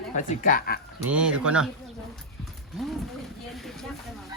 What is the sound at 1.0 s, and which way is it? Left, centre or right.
Speech, centre.